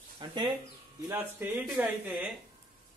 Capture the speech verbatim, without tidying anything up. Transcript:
అంటే ఇలా స్ట్రైట్గా అయితే.